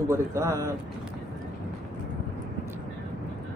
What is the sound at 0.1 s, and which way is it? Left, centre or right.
Speech, centre.